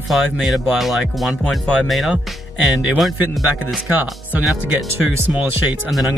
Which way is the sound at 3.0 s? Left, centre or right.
Centre.